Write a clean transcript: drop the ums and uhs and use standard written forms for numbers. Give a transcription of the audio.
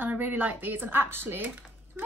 And I really like these, and actually